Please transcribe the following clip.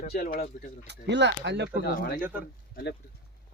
ಒಳಗೆ ಬಿಟ್ಟಿದ್ರು. ಇಲ್ಲ, ಅಲ್ಲೇ. ಅಲ್ಲೇ.